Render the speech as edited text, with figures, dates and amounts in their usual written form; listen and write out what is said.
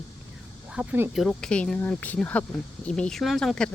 화분 요렇게 있는 빈 화분, 이미 휴면 상태로.